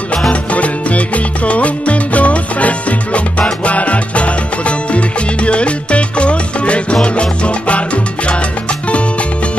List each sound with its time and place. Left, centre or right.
0.3 s music: left
7.0 s salsa music: left